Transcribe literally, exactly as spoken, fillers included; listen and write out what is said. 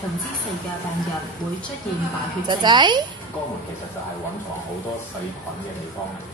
分之四嘅病人會出現敗血症。仔仔。肛門其實就係蘊藏好多細菌嘅地方嚟。